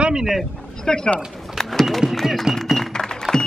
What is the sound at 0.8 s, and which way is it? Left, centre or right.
Speech, left.